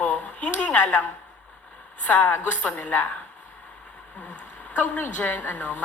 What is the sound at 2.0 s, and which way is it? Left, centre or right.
Speech, left.